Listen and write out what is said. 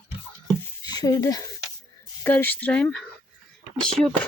Şöyle de karıştırayım. Bir şey yok.